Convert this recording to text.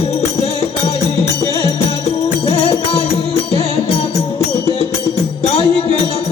तुझे, काही केला तुझे, काही केला तुझे, काही केला.